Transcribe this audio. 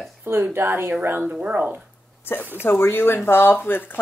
Flew Dottie around the world. So were you involved with